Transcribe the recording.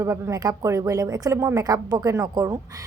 বাবে মেকআপ কৰিবই লাগিব। একচুৱেলি মই মেকআপ বৰকৈ নকৰোঁ।